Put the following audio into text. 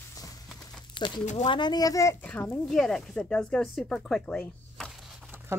So if you want any of it, come and get it, because it does go super quickly. Come.